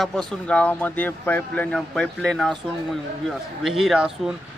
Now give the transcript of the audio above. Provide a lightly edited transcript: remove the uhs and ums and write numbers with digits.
पासून गावामध्ये पाईपलाईन असून, विहीर असून.